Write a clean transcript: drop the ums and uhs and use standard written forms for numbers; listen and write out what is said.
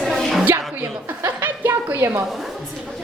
Дякуємо. Дякуємо.